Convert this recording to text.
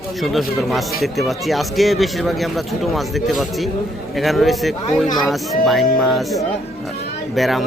সুন্দর সুন্দর মাছ দেখতে পাচ্ছি। আজকে বেশিরভাগই আমরা ছোট মাছ দেখতে পাচ্ছি। এখানে রয়েছে কই মাছ, বাইম মাছ, বেড়া।